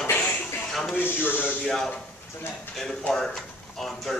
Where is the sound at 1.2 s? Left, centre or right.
Left.